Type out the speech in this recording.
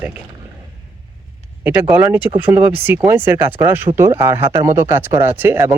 দেখেন, এটা গলার নিচে খুব সুন্দরভাবে সিকোয়েন্সের কাজ করা, সুতোর আর হাতার মতো কাজ করা আছে এবং।